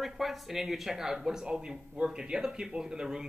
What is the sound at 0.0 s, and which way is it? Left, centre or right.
A man's voice, centre.